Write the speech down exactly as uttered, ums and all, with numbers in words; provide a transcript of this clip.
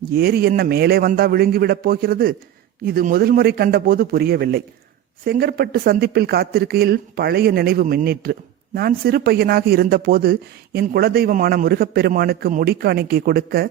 ஏரி என்ன மேலே வந்தா விழுங்கிவிடப் போகிறது? இது முதல் முறை கண்டபோது புரியவில்லை. செங்கற்பட்டு சந்திப்பில் காத்திருக்கையில் பழைய நினைவு மின்னிற்று. நான் சிறு பையனாக இருந்தபோது என் குலதெய்வமான முருகப்பெருமானுக்கு முடிக்காணிக்கை கொடுக்க.